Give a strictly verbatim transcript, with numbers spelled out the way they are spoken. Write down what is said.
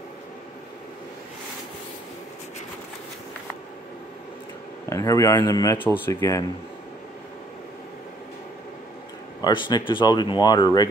And here we are in the metals again. Arsenic dissolved in water.